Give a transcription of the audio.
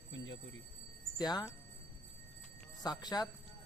कुंजापुरी. त्या साक्षात.